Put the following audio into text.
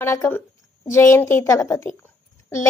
வணக்கம். ஜெயந்தி தளபதி.